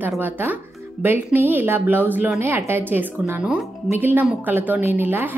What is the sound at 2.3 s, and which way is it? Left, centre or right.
A woman's voice, right.